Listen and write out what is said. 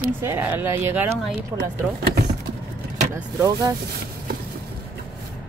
Sincera, la llegaron ahí por las drogas. Las drogas.